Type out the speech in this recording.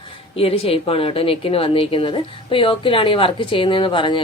ഈ ഒരു ഷേപ്പാണ് കേട്ടോ നെക്കിന് വന്നിരിക്കുന്നത്. അപ്പോൾ യോക്കിലാണ് ഈ വർക്ക് ചെയ്യുന്നതെന്ന് പറഞ്ഞാൽ.